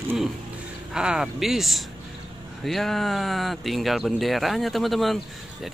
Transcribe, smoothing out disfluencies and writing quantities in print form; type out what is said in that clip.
Habis. Ya, tinggal benderanya teman-teman. Jadi